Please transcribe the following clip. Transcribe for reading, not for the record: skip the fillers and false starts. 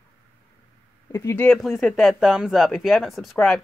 If you did, please hit that thumbs up. If you haven't subscribed